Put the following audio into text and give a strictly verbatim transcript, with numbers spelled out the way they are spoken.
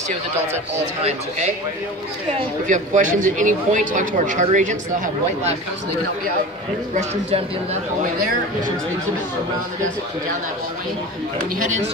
Stay with adults at all times, okay? Okay. If you have questions at any point, talk to our charter agents. They'll have white lab coats so they can help you out. Restrooms down at the end of that hallway there. Entrance to the exhibit around the desk and down that hallway. When you head in,